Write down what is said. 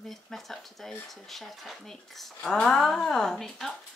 Met up today to share techniques. Ah. Meet up.